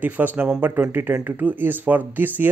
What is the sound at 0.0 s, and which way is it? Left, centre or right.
Speech, right.